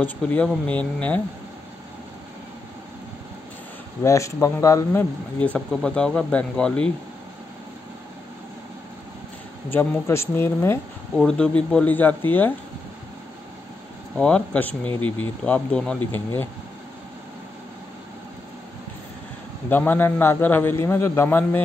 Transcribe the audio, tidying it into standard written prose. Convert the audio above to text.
भोजपुरी है वो मेन है। वेस्ट बंगाल में ये सबको पता होगा बंगाली। जम्मू कश्मीर में उर्दू भी बोली जाती है और कश्मीरी भी, तो आप दोनों लिखेंगे। दमन एंड नागर हवेली में जो दमन में।